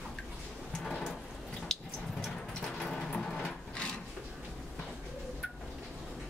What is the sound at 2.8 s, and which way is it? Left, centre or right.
Vehicle, centre.